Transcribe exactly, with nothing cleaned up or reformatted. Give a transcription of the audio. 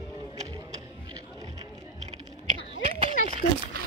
I don't think that's good.